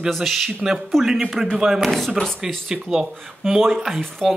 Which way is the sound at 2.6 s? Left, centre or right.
Centre.